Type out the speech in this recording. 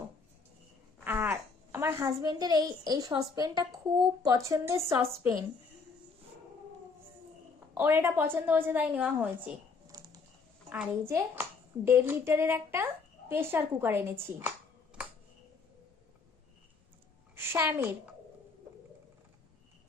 আর আমার হাজবেন্ডের এই সসপ্যানটা খুব পছন্দের সসপ্যান, ওর এটা পছন্দ হয়েছে তাই নেওয়া হয়েছে। আর এই যে 1.5 লিটারের একটা প্রেশার কুকার এনেছি শ্যামের।